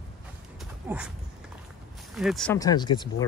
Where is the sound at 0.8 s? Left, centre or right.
Centre.